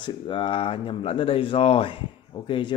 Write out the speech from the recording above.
Sự nhầm lẫn ở đây rồi. Ok chưa?